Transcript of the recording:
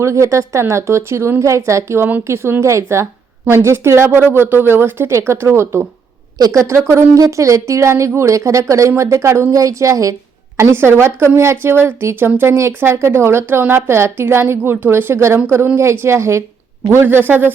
गूळ घेत असताना तो चिरून घ्यायचा किंवा मग किसून घ्यायचा, म्हणजेच तिळाबरोबर तो व्यवस्थित एकत्र होतो. एकत्र करून घेतलेले तीळ आणि गूळ एखाद्या कढईमध्ये काढून घ्यायचे आहेत आणि सर्वात कमी आचेवरती चमच्याने एकसारखं ढवळत राहून आपल्याला तीळ आणि गूळ थोडेसे गरम करून घ्यायचे आहेत. गूळ जसा जसा